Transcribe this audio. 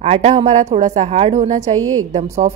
आटा हमारा थोड़ा सा हार्ड होना चाहिए, एकदम सॉफ्ट।